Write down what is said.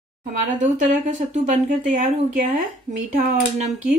हमारा दो तरह का सत्तू बनकर तैयार हो गया है, मीठा और नमकीन।